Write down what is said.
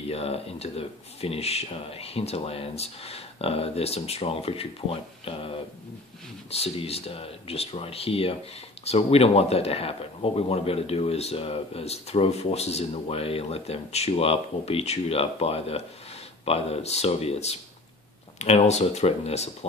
Into the Finnish hinterlands. There's some strong victory point cities just right here. So we don't want that to happen. What we want to be able to do is throw forces in the way and let them chew up or be chewed up by the Soviets, and also threaten their supply.